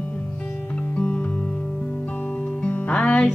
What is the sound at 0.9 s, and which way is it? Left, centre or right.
Music, left.